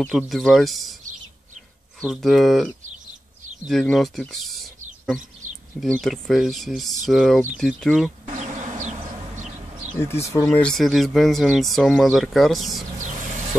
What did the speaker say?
Bluetooth device for the diagnostics. The interface is OBD2. It is for Mercedes-Benz and some other cars.